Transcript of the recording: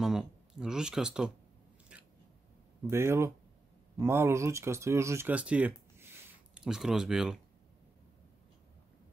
Imamo žućkasto, belo, malo žućkasto, još žućkastije i skroz belo.